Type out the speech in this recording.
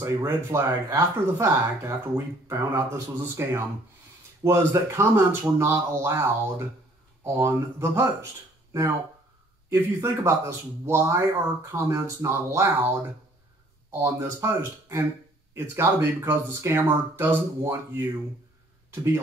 A red flag after the fact, after we found out this was a scam, was that comments were not allowed on the post. Now, if you think about this, why are comments not allowed on this post? And it's got to be because the scammer doesn't want you to be